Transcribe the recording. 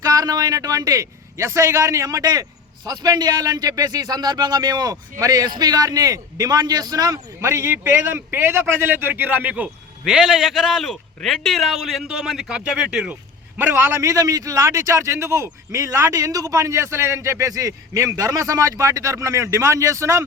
కారణమైనటువంటి ఎస్ఐ గారిని ఎమ్మటే సస్పెండ్ చేయాలని చెప్పేసి ఈ సందర్భంగా మేము మరి ఎస్పీ గారిని డిమాండ్ చేస్తున్నాం. మరి ఈ పేద ప్రజలే దొరికిర్రా మీకు? వేల ఎకరాలు రెడ్డి రావులు ఎంతో మంది కబ్జా పెట్టిర్రు. మరి వాళ్ళ మీద మీ లాఠీ చార్జ్ ఎందుకు, మీ లాఠీ ఎందుకు పని చేస్తలేదని చెప్పేసి మేము ధర్మ సమాజ్ పార్టీ తరఫున మేము డిమాండ్ చేస్తున్నాం.